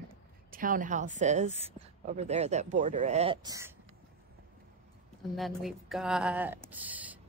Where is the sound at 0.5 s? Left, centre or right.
Right.